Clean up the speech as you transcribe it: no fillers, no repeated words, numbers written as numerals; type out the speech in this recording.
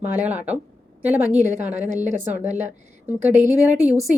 മാലകളാട്ടോ. നല്ല ഭംഗിയില്ല ഇത് കാണാൻ, നല്ല രസമുണ്ട്. നല്ല നമുക്ക് ഡെയിലി വെയർ ആയിട്ട് യൂസ്.